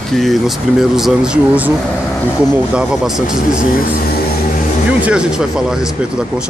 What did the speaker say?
Que nos primeiros anos de uso incomodava bastante os vizinhos. E um dia a gente vai falar a respeito da concha.